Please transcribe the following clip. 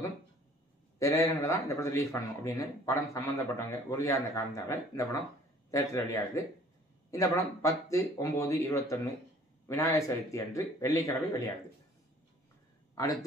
திரையரங்கில் தான் இந்த படத்தை ரிலீஸ் பண்ணணும் அப்படின்னு படம் சம்மந்தப்பட்டவங்க உறுதியாக இருந்த காரணத்தால் இந்த படம் தேட்டரில் வெளியாகுது. இந்த படம் 10/9/21 விநாயகர் சதுர்த்தி அன்று வெள்ளிக்கிழமை வெளியாகுது. அடுத்து.